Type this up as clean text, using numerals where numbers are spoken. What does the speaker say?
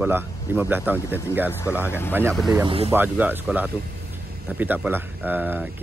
Sekolah 15 tahun kita tinggal sekolah kan. Banyak benda yang berubah juga sekolah tu. Tapi tak apalah.